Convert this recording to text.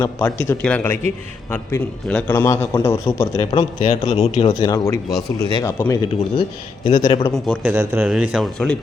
பட்டி தொட்டியெல்லாம் கலக்கி நட்பின் இலக்கணமாக கொண்ட ஒரு சூப்பர் திரைப்படம். தேட்டரில் 175 நாள் ஓடி வசூல் ரீதியாக அப்பவுமே ஹிட்டு கொடுத்தது. இந்த திரைப்படமும் 4K தரத்தில் ரிலீஸ் ஆகும்னு சொல்லி.